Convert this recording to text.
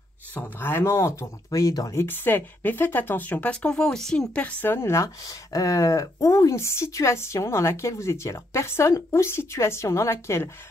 Sans vraiment tomber dans l'excès. Mais faites attention, parce qu'on voit aussi une personne là, ou une situation dans laquelle vous étiez. Alors, personne ou situation dans laquelle